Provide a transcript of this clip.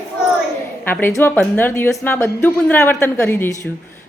આપણે જો 15 દિવસમાં બધું પુનરાવર્તન કરી દઈશું.